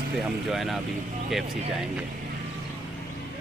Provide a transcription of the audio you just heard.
पे हम जो है ना अभी KFC जाएंगे।